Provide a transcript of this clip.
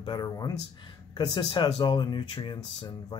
Better ones, because this has all the nutrients and